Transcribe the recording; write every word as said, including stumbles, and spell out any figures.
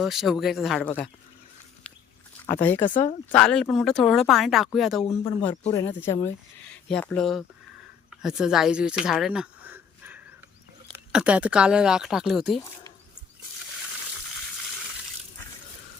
शेवग्याचं झाड बघा. आता हे कसं चालेल, पण मोठं थोडं थोडं पाणी टाकूया. आता ऊन पण भरपूर आहे ना, त्याच्यामुळे. हे आपलं ह्याचं जाईजुईचं झाड आहे ना, आता आता काल राख टाकली होती.